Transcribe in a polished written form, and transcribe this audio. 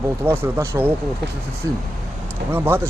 Балотувався від нашого округу 137. Ми набагато.